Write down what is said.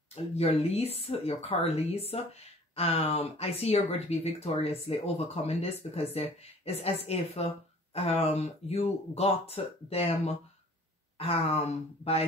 your lease, your car lease. I see you're going to be victoriously overcoming this because there is as if you got them by